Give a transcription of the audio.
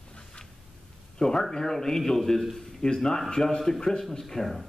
So Hark the Herald Angels is not just a Christmas carol.